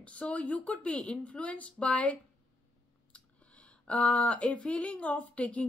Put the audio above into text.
So you could be influenced by a feeling of taking